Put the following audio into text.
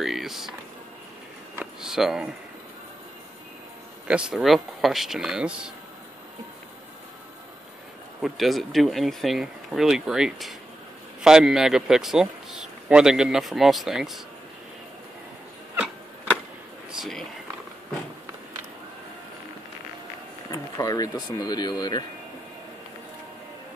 So, I guess the real question is, does it do anything really great? 5 megapixel, it's more than good enough for most things. Let's see. I'll probably read this in the video later.